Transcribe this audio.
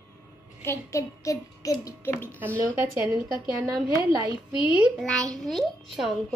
हम लोगों का चैनल का क्या नाम है? Life with Shankar.